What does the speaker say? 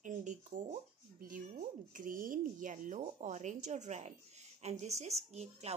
Indigo, blue, green, yellow, orange और red. And this is ये cloud.